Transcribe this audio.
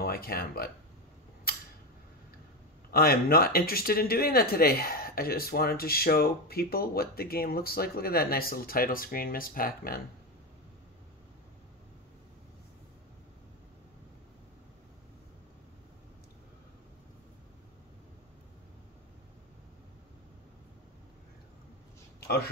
I can, but I am not interested in doing that today. I just wanted to show people what the game looks like. Look at that nice little title screen, Miss Pac-Man. I'll